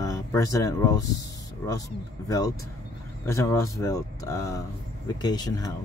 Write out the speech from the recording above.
President Roosevelt vacation house.